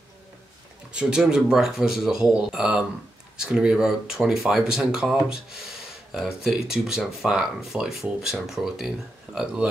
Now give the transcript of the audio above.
So in terms of breakfast as a whole, it's going to be about 25% carbs, 32% fat and 44% protein.